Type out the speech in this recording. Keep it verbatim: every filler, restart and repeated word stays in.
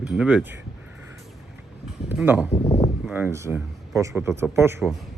Powinny być. No, także poszło to, co poszło.